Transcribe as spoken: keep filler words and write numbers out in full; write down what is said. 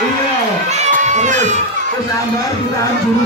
Iya. Terus, terus sabar ditahan dulu.